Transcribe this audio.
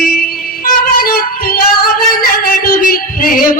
അവനൊത്ത് അവന നടുവിൽ.